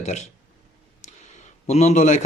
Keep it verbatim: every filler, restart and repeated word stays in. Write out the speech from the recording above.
Eder. Bundan dolayı.